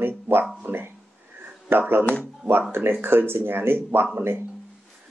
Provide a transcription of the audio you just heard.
នេះបត់មកនេះ ដល់ផ្លូវនេះបត់ទៅនេះ ឃើញសញ្ញានេះបត់មកនេះ។